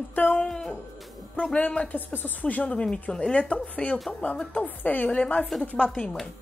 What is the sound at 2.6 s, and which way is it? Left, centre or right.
A woman's voice, left.